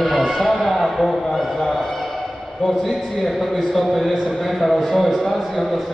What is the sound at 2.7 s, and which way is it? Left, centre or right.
A man's voice, centre.